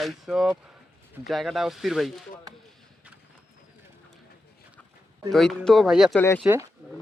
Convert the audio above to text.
সব জায়গাটা অস্থির ভাই। তো এই তো ভাইয়া চলে আসছে।